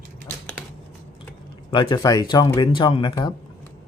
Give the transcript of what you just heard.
เราจะใส่ช่องเว้นช่องนะครับ